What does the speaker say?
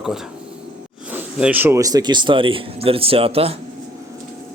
От. Знайшов ось такі старі дверцята.